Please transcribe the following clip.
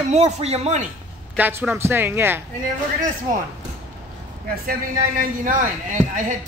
More for your money. That's what I'm saying, yeah. And then look at this one. You got $79.99, and I had